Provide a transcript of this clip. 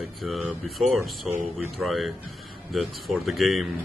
Before, so we try that for the game.